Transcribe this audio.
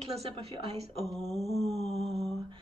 Close up of your eyes. Oh.